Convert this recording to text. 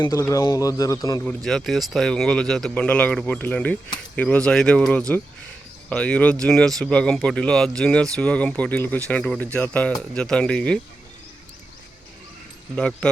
చింతల గ్రామంలో జరుగుతున్నటువంటి జాతీయ స్థాయి ఒంగోలు జాతి బండలాగుడు పోటీలు అండి. ఈరోజు 5వ రోజు. ఈరోజు జూనియర్స్ విభాగం పోటీలు. ఆ జూనియర్స్ విభాగం పోటీలకు వచ్చినటువంటి జత అండి ఇవి. డాక్టర్.